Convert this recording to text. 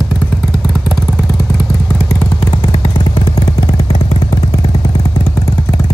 (no speech)